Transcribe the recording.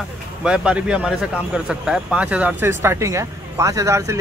व्यापारी भी हमारे से काम कर सकता है। 5000 से स्टार्टिंग है, 5000 से।